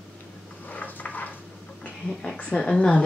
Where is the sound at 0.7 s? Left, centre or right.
Left.